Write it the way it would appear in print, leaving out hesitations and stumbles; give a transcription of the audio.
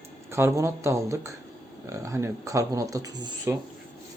Karbonat da aldık. Hani karbonatla tuzlu su.